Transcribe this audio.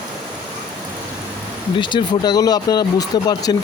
বৃষ্টির ফোঁটাগুলো আপনারা বুঝতে পারছেন।